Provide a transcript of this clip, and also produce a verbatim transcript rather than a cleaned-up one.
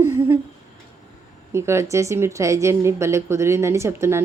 ఇక్కడ వచ్చేసి మీరు ట్రై చేయండి, భలే కుదిరిందని చెప్తున్నాను.